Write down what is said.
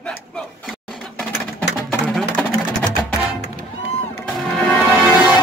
(no speech)